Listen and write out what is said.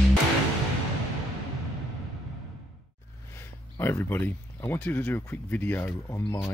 Hi everybody, I wanted to do a quick video on my